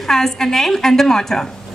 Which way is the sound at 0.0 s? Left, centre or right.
Centre.